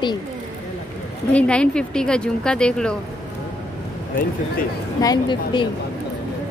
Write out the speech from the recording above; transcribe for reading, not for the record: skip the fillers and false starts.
भाई 950 का झुमका देख लो। 950। 950।